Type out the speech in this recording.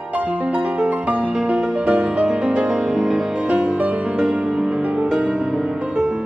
(no speech)